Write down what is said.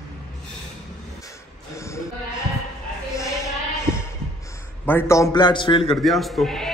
भाई Tom Platz fail कर दिया आज तो।